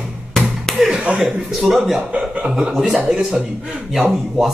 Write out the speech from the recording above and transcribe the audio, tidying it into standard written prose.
OK，说到鸟，我就想到一个成语，鸟语花。